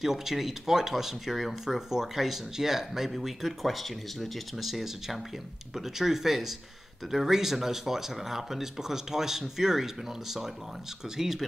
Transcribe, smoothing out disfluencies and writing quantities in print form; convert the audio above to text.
The opportunity to fight Tyson Fury on 3 or 4 occasions, yeah, maybe we could question his legitimacy as a champion. But the truth is that the reason those fights haven't happened is because Tyson Fury's been on the sidelines, because he's been